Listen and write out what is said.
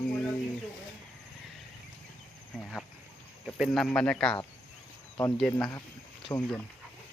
นี่ครับ จะเป็นนำบรรยากาศ ตอนเย็นนะครับ ช่วงเย็น